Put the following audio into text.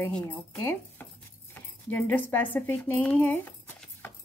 रहे हैं। Okay, gender specific नहीं है।